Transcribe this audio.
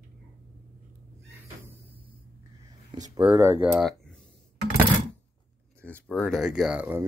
This bird I got. This bird I got. Let